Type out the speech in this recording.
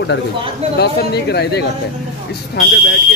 डर गई, दर्शन नहीं कराए थे घर पे। इस स्थान पे बैठ के।